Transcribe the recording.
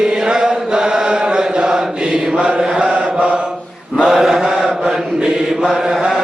الدرجات مرحبا مرحبا بمرحبا.